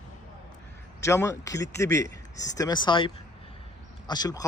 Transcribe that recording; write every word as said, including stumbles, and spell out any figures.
Camı kilitli bir sisteme sahip. Açılıp.